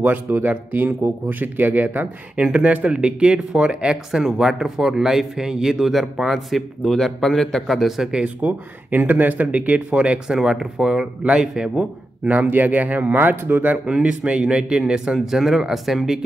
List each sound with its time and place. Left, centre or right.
0.0 s speech: right
2.3 s speech: centre
8.1 s speech: centre
8.9 s speech: right; by 11.9 s centre
12.3 s speech: right
13.8 s speech: centre